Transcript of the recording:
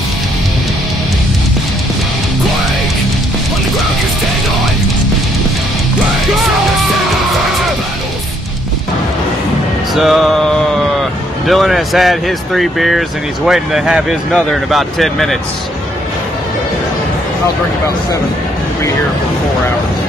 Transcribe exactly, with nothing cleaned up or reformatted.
Quake on the ground you stand on. Rage on the stand on fight your battles. So Dylan has had his three beers and he's waiting to have his another in about ten minutes. I'll drink about seven. We'll be here for four hours.